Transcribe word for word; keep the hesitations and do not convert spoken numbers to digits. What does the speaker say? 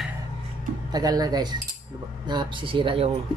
Tagal na guys, nasisira yung